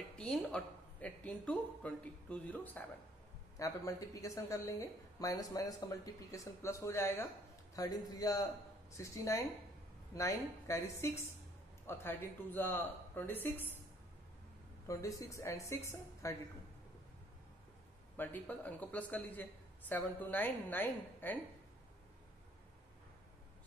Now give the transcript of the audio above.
18 और 18 2 20, 207। यहाँ पे मल्टीप्लीकेशन कर लेंगे, माइनस माइनस का मल्टीप्लीकेशन प्लस हो जाएगा। 13 3 जा 69, 9 कैरी 6 और 13 2 जा 26, 26 and 6 32। Multiple उनको प्लस कर लीजिए, 7 2 9, 9 and।